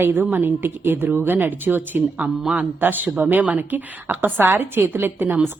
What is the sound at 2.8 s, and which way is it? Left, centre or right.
A woman's voice, right.